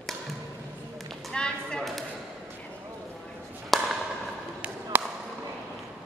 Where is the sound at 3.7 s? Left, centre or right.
Centre.